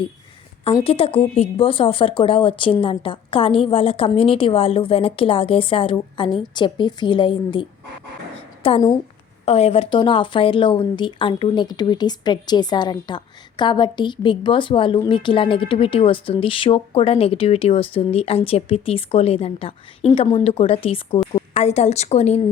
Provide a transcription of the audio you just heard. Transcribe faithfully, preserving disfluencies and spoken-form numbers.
అంకితకు big boss offer కూడా వచ్చిందంట. కానీ వాళ్ళ కమ్యూనిటీ వాళ్ళు వెనక్కి లాగేశారు అని చెప్పి ఫీల్ అయింది. తను ఎవరితోనో అఫైర్లో ఉంది అంటూ నెగిటివిటీ స్ప్రెడ్ చేశారంట. కాబట్టి బిగ్ బాస్ వాళ్ళు మీకు ఇలా నెగిటివిటీ వస్తుంది, షోకి కూడా నెగిటివిటీ వస్తుంది అని చెప్పి తీసుకోలేదంట. ఇంకా ముందు కూడా తీసుకో. అది తలుచుకొని.